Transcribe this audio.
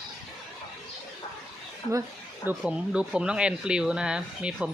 เว้ยดูผมน้องแอนปลิวนะคะมีผม